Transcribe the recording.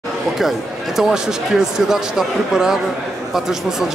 Ok, então achas que a sociedade está preparada para a transformação?